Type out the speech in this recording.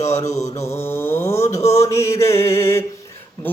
চরণ ধ্বনি রে।